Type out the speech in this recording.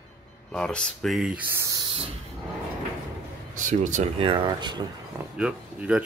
A lot of space. Let's see what's in here actually. Oh, yep, you got